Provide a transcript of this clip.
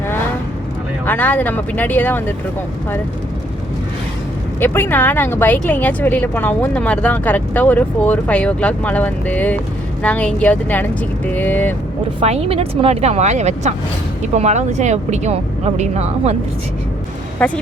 ஆனால் அது நம்ம பின்னாடியே தான் வந்துட்டு இருக்கோம் பாரு. எப்படின்னா நாங்கள் பைக்கில் எங்கேயாச்சும் வெளியில் போனாவும் இந்த மாதிரி தான் கரெக்டாக ஒரு 4-5 ஓ கிளாக் மழை வந்து நாங்கள் எங்கேயாவது நனைஞ்சிக்கிட்டு ஒரு 5 மினிட்ஸ் முன்னாடி தான் வாயை வச்சான். இப்போ மழை வந்துச்சுன்னா எப்படிக்கும் அப்படின்னா வந்துருச்சு. பசி.